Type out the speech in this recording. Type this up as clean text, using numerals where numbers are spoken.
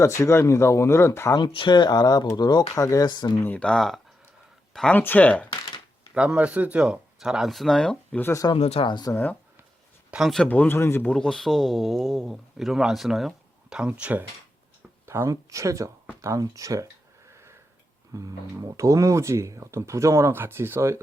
지가입니다. 오늘은 당최 알아보도록 하겠습니다. 당최 란 말 쓰죠? 잘 안 쓰나요? 요새 사람들은 잘 안 쓰나요? 당최 뭔 소린지 모르겠어. 이러면 안 쓰나요? 당최. 당최죠. 당최. 뭐 도무지 어떤 부정어랑 같이.